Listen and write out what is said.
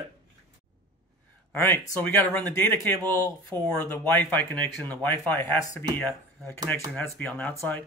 All right, so we got to run the data cable for the Wi-Fi connection. The Wi-Fi has to be, connection has to be on the outside.